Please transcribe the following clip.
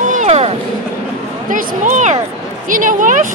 More. There's more. You know what?